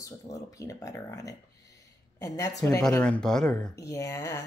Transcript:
With a little peanut butter on it. And that's what I ate. Peanut butter and butter. Yeah.